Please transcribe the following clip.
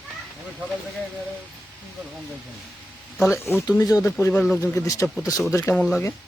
তাহলে তুমি যে ওদের পরিবারের লোকজনকে ডিস্টার্ব করতেছো, ওদের কেমন লাগে?